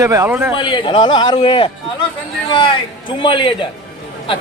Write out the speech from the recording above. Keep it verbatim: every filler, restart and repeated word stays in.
ભાઈ, હાલો ને. ચુમ્માલીસ હજાર. હાલો હાલો, સારું હે. ચુમ્માલીસ હજાર.